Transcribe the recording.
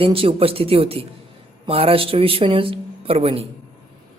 आदींची उपस्थिती होती. महाराष्ट्र विश्व न्यूज, परभणी.